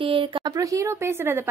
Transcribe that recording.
இருக்கா. அப்புறம் ஹீரோ பேசுறத.